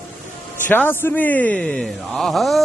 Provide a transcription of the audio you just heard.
자스민. 아하.